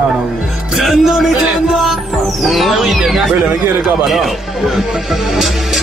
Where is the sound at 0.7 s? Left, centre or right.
Centre.